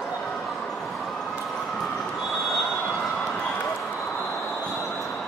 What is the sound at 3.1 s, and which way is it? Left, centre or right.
Run, centre.